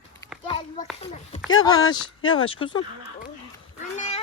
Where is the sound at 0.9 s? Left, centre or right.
Centre.